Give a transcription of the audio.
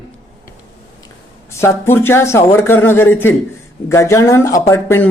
सातपूरच्या सावरकर नगर येथील गजानन अपार्टमेंट.